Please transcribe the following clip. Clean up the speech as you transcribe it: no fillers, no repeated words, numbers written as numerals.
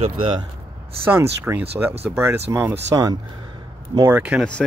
Of the sunscreen, so that was the brightest amount of sun. More Echinacea.